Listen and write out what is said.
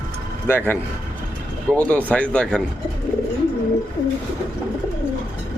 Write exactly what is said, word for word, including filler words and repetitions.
দেখেন কবুতর সাইজ দেখেন।